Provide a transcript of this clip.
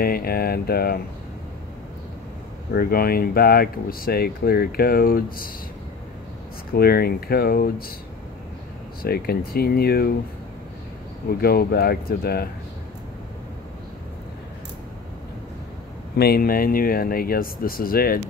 And we're going back. We say clear codes. It's clearing codes. Say continue. We go back to the main menu, and I guess this is it.